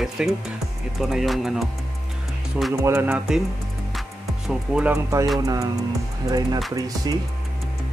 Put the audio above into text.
I think ito na yung ano. So yung wala natin. So kulang tayo ng Reyna 3C.